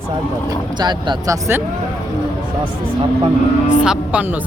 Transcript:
চার দাঁত। চাচ্ছেন? 56। 56।